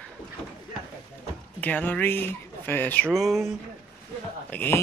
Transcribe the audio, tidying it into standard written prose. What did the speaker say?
Gallery, first room, again.